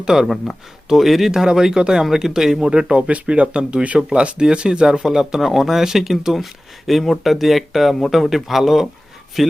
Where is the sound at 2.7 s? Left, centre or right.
Centre.